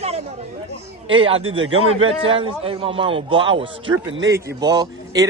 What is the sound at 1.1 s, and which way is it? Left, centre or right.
A man's voice, centre.